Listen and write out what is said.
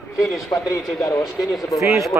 Финиш по третьей дорожке, не забываем. Финиш по